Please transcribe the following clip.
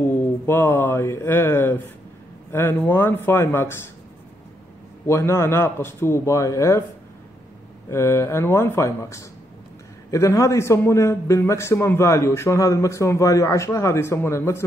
Pi F N 1 phi max، وهنا ناقص 2 pi F N 1 phi max. إذا هذا يسمونه بال maximum value. شلون هذا ال maximum value 10، هذا يسمونه ال maximum.